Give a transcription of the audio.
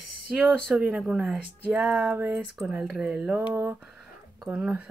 Precioso, viene con unas llaves, con el reloj, con unos